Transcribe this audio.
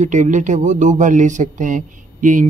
जो टेबलेट है वो 2 बार ले सकते हैं। ये।